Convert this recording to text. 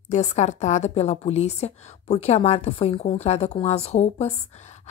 Descartada pela polícia, porque a Marta foi encontrada com as roupas.